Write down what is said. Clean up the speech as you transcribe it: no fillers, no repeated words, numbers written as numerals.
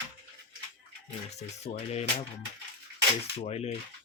นี่สวยๆเลยนะครับผม สวยๆเลย